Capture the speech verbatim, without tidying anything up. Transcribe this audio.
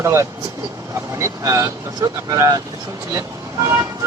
ধন্যবাদ আপনাকে। আহ, দর্শক, আপনারা যেটা শুনছিলেন।